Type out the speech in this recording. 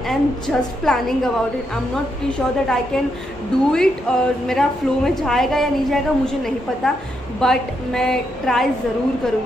I am just planning about it. I am not pretty sure that I can do it और मेरा flow में जाएगा या नहीं जाएगा मुझे नहीं पता, बट मैं ट्राई ज़रूर करूँगी।